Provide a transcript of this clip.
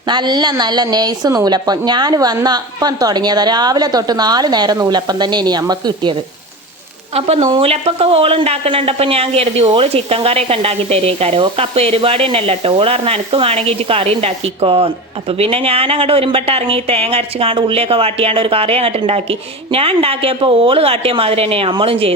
നല്ല നല്ല നൈസ് നൂലപ്പം. ഞാൻ വന്നപ്പം തുടങ്ങിയതാണ്. രാവിലെ തൊട്ട് 4 നേരം നൂലപ്പം തന്നെ ഇനി നമുക്ക് കിട്ടിയത്. അപ്പോൾ നൂലപ്പൊക്കെ ഓളുണ്ടാക്കണുണ്ടപ്പം ഞാൻ കരുതി ഓള് ചിക്കൻ കറിയൊക്കെ ഉണ്ടാക്കി തരേക്കാരം. ഓക്ക് അപ്പം ഒരുപാട് തന്നെയല്ല കേട്ടോ. ഓള് പറഞ്ഞാൽ എനിക്ക് വേണമെങ്കിൽ ഇജ്ജ് കറി ഉണ്ടാക്കിക്കോ. അപ്പം പിന്നെ ഞാൻ അങ്ങോട്ട് ഒരുമ്പട്ട ഇറങ്ങി തേങ്ങ അരച്ച് കാണ്ട് ഉള്ളിയൊക്കെ വാട്ടിയാണ്ട് ഒരു കറി അങ്ങോട്ട് ഉണ്ടാക്കി. ഞാൻ ഉണ്ടാക്കിയപ്പോൾ ഓള് കാട്ടിയ മാതിരി തന്നെ നമ്മളും ചെയ്തു.